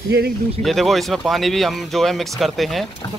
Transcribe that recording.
ये देखो इसमें पानी भी हम जो है मिक्स करते हैं।